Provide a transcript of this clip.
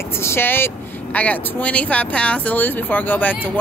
To shape. I got 25 pounds to lose before I go back to work.